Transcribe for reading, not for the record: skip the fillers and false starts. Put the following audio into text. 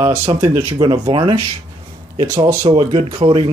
something that you're going to varnish. It's also a good coating.